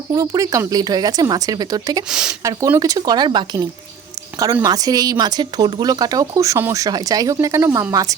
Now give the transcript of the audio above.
পুরোপুরি কমপ্লিট হয়ে গেছে মাছের ভেতর থেকে, আর কোনো কিছু করার বাকি নেই। কারণ মাছের ঠোঁটগুলো কাটাও খুব সমস্যা হয়। যাই হোক না কেন মাছ।